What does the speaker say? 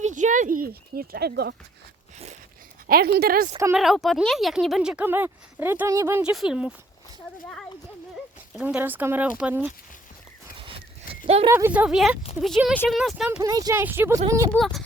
Widzieli niczego. A jak mi teraz kamera upadnie? Jak nie będzie kamery, to nie będzie filmów. Dobra, idziemy. Jak mi teraz kamera upadnie. Dobra, widzowie, widzimy się w następnej części, bo to nie była.